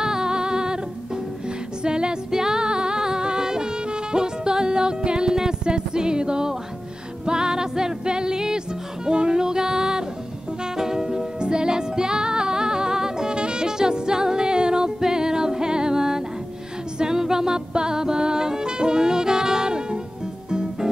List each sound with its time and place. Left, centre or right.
0.0 s music: centre
1.8 s music: right